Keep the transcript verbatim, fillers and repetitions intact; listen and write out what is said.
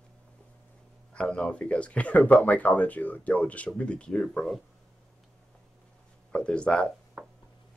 I don't know if you guys care about my commentary. Like, yo, just show me the gear, bro. But there's that.